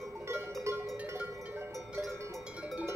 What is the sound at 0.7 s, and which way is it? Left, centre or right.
Music, right.